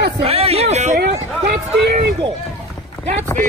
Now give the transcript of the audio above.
There you go. That's the angle. That's the